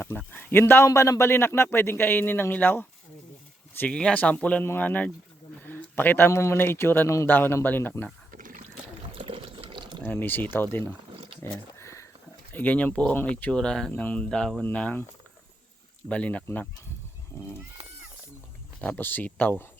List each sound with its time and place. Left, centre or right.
0.3 s a man's voice: left
0.9 s a man's voice: left
3.8 s speech: centre
4.6 s speech: left
9.7 s mechanisms: right
10.1 s speech: left
14.3 s speech: centre
14.6 s speech: left
16.0 s speech: centre
17.3 s a man's voice: left
18.8 s speech: left